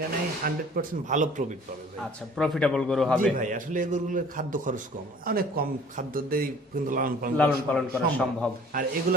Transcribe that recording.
100% ভালো প্রফিট পাবে ভাই। আচ্ছা, প্রফিটেবল গরু হবে। জি ভাই, আসলে এগুলোর খাদ্য খরচ কম, অনেক কম খাদ্য দিয়ে কিন্তু লালন পালন করা সম্ভব। আর এগুলো।